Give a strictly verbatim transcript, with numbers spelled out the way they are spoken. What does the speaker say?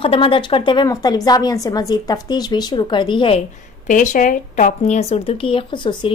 मुकदमा दर्ज करते हुए मुख्तलिफ ज़ावियों से मजीद तफ्तीश भी शुरू कर दी है। पेश है टॉप न्यूज़ उर्दू की एक खुसूसी।